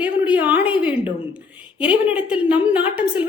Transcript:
தேவனுடைய ஆணை வேண்டும். இறைவனிடத்தில் நம் நாட்டம் செல்வ.